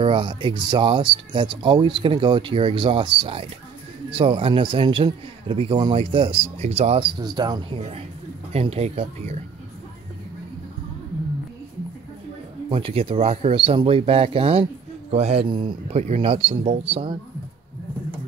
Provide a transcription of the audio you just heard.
Exhaust, that's always going to go to your exhaust side. So on this engine, it'll be going like this. Exhaust is down here, intake up here. Once you get the rocker assembly back on, go ahead and put your nuts and bolts on.